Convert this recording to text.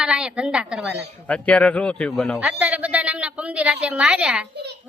અહીંયા ધંધા કરવાના છે. અત્યારે શું થયું બનાવ? અત્યારે બધાને અમને પમદી રાતે માર્યા.